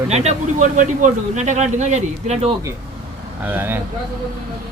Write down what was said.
நட்டை புடி போட்டு வட்டி போட்டு நட்டை காட்டுங்க. சரி, திரட்டு ஓகே. அதானே.